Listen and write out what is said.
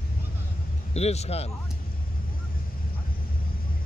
Reels khan.